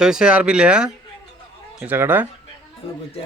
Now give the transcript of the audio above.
হয়েছে আর বিলে, হ্যাঁ, এই জায়গাটা।